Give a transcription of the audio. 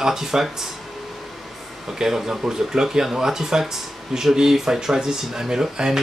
Artifacts. Okay, for example, the clock here, no artifacts. Usually if I try this in